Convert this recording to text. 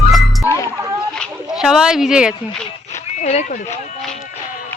সবাই ভিজে গেছে।